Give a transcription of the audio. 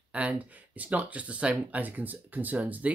And it's not just the same as it concerns